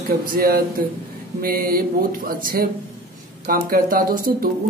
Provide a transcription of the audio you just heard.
कब्जियत में ये बहुत अच्छे काम करता है दोस्तों। तो।